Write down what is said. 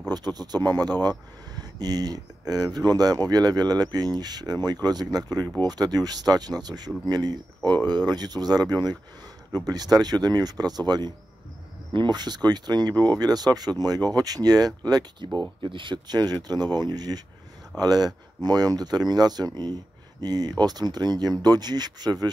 Prostu to, co mama dała i wyglądałem o wiele, wiele lepiej niż moi koledzy, na których było wtedy już stać na coś lub mieli rodziców zarobionych lub byli starsi ode mnie, już pracowali. Mimo wszystko ich trening był o wiele słabszy od mojego, choć nie lekki, bo kiedyś się ciężej trenowało niż dziś, ale moją determinacją i ostrym treningiem do dziś.